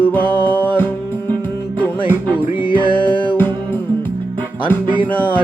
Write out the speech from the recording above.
வாரும் துணை புரியவும் அன்பினால்.